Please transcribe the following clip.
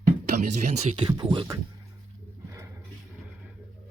Tam jest więcej tych półek.